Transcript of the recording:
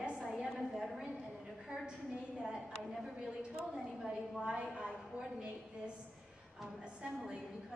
Yes, I am a veteran, and it occurred to me that I never really told anybody why I coordinate this assembly, because